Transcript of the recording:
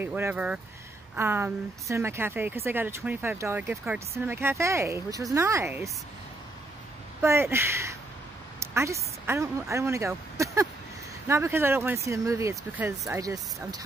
Whatever, Cinema Cafe, because I got a $25 gift card to Cinema Cafe, which was nice. But I don't want to go. Not because I don't want to see the movie, it's because I'm tired.